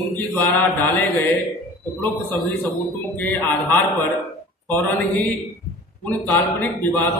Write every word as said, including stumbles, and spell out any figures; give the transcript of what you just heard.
उनकी द्वारा डाले गए उपरोक्त सभी सबूतों के आधार पर फौरन ही उन काल्पनिक विवादों।